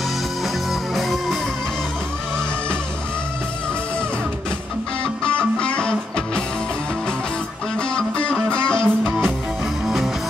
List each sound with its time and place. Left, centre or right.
0.9 s music: centre
5.6 s music: centre
7.9 s music: centre
9.8 s music: centre